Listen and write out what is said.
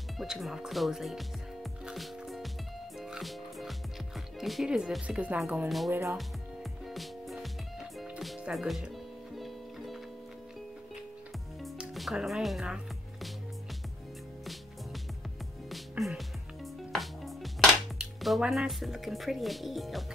With your mouth closed, ladies. You see this lipstick is not going nowhere though. It's that good shit. Color ain't now. But why not sit looking pretty and eat? Okay.